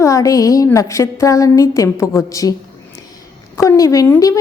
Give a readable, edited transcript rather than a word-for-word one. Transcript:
వాడే నక్షత్రాలన్నీ తెంపుకొచ్చి కొన్ని వెండి.